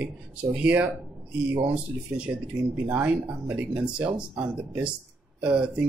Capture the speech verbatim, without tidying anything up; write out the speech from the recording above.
So here he wants to differentiate between benign and malignant cells, and the best uh, thing.